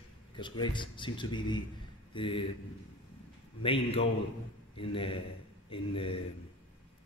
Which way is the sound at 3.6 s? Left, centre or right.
Centre.